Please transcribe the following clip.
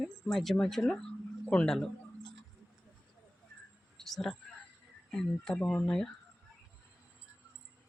మధ్య మధ్యలో కుండలు. చూసారా ఎంత బాగున్నాయో.